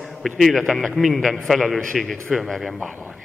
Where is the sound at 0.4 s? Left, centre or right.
Centre.